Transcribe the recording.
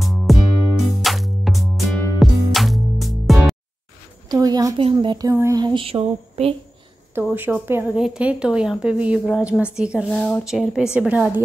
तो यहाँ पे हम बैठे हुए हैं शॉप पे, तो शॉप पे आ गए थे। तो यहाँ पे भी युवराज मस्ती कर रहा है और चेयर पे इसे बढ़ा दिया।